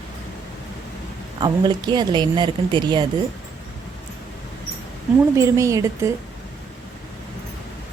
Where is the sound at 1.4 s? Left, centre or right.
Centre.